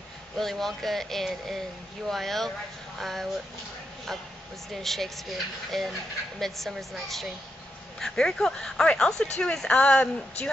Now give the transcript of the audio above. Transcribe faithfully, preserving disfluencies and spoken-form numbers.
Willy Wonka, and in U I L, I, w- I was doing Shakespeare in Midsummer's Night's Dream. Very cool. All right. Also, too, is um, do you